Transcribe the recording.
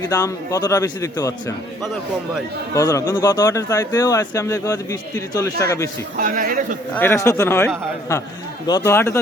দাম কতটা বেশি দেখতে পাচ্ছেন? বাজার কম ভাই। কতটা? কিন্তু গত হাটের চাইতেও আজকে আমি দেখতে পাচ্ছি 20, 30, 40 টাকা বেশি। এটা সত্য না ভাই? হ্যাঁ, গত হাটে তো।